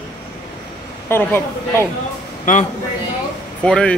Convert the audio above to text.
Hold on, Papa. Hold on. Huh? 4 days.